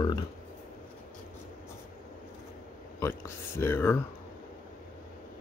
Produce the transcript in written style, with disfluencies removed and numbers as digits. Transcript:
Like there.